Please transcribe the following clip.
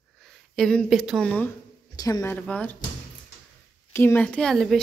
Evin betonu, kəməri var. Qiyməti 55.